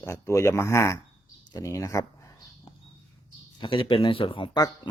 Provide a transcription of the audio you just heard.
ตัวยามาฮ่าตัวนี้นะครับ แล้วก็จะเป็นในส่วนของปลั๊ก